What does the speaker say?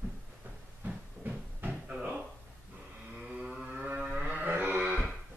Hello?